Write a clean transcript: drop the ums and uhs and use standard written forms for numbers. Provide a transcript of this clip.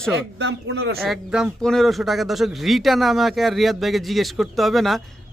একদম 1500। একদম 1500 টাকা। দর্শক, রিটার্ন আমাকে আর রিয়াদ ভাইকে জিজ্ঞেস করতে হবে না।